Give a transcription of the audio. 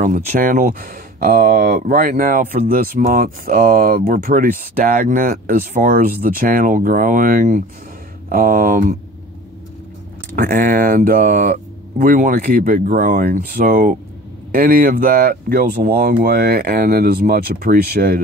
On the channel. Right now for this month, we're pretty stagnant as far as the channel growing. And we want to keep it growing. So any of that goes a long way, and it is much appreciated.